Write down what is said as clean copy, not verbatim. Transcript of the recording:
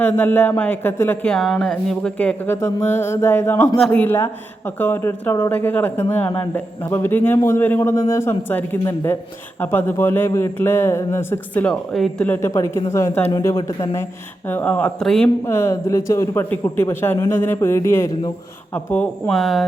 നല്ല മയക്കത്തിലൊക്കെയാണ്. ഇനി ഇവർക്ക് കേക്കൊക്കെ തന്ന് ഇതായതാണോ എന്നറിയില്ല. ഒക്കെ ഓരോരുത്തർ അവിടെ ഇവിടെയൊക്കെ കിടക്കുന്നത് കാണാനുണ്ട്. അപ്പോൾ ഇവരിങ്ങനെ മൂന്ന് പേരും കൂടെ നിന്ന് സംസാരിക്കുന്നുണ്ട്. അപ്പോൾ അതുപോലെ വീട്ടിൽ സിക്സ്ത്തിലോ എയ്ത്തിലോ ഒക്കെ പഠിക്കുന്ന സമയത്ത് അനുവിന്റെ വീട്ടിൽ തന്നെ അത്രയും ഇതിൽ ഒരു പട്ടിക്കുട്ടി, പക്ഷേ അനുവിനതിനെ പേടിയായിരുന്നു. അപ്പോൾ.